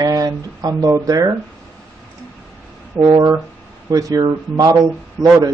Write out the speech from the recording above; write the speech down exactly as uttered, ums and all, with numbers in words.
And unload there, or with your model loaded.